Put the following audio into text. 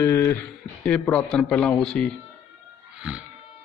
ایہہ پراتن پہلاں اوہ سی۔